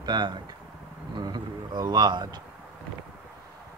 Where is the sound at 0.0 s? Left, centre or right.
Right.